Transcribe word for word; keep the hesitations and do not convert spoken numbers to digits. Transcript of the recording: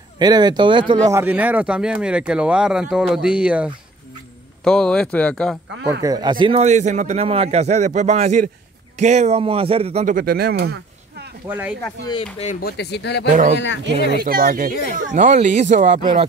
Mire, ve todo esto los jardineros también, mire, que lo barran todos los días. Todo esto de acá. Porque así no dicen, no tenemos nada que hacer. Después van a decir, ¿qué vamos a hacer de tanto que tenemos? Por ahí casi en botecitos se le puede poner la... No, liso va, pero